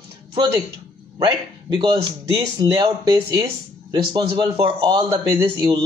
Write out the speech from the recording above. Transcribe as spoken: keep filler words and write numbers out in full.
project, right? Because this layout page is responsible for all the pages you.